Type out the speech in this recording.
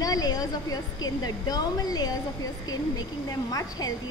Layers of your skin, the dermal layers of your skin, making them much healthier.